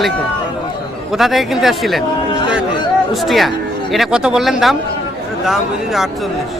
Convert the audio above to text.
আলাইকুম। কোথা থেকে কিনতে আসছিলেন? কুষ্টিয়া। এটা কত বললেন দাম? দাম বুঝি 48।